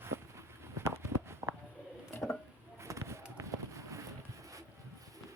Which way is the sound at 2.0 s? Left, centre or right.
Left.